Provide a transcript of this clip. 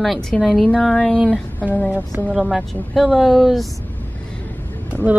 $19.99. And then they have some little matching pillows. Little